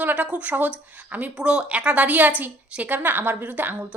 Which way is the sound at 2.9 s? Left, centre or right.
Right.